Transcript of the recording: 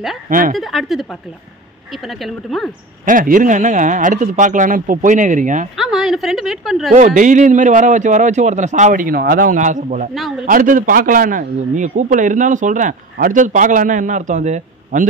அடுத்தது பார்க்கலாம். இப்போ நான் கிளம்பட்டுமா? ஏங்க இருங்க, என்னங்க அடுத்தது பார்க்கலான்னா இப்போ போயினே இருக்கிறீங்க? ஆமா, என் ஃப்ரெண்டு வெயிட் பண்றாங்க. ஓ, டெய்லி இந்த மாதிரி வர வச்சு வர வச்சு ஒருத்தனை சாவடிக்கணும், அதான் உங்க ஆசை போல. நான் உங்களுக்கு அடுத்தது பார்க்கலான்னா நீங்க கூப்பிடல இருந்தாலும் சொல்றேன், அடுத்தது பார்க்கலான்னா என்ன அர்த்தம்? அது வந்து.